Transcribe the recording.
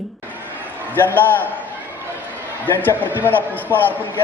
ज्यांच्या प्रतिमेला पुष्पहार अर्पण केला.